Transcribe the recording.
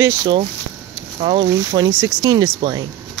Official Halloween 2016 display.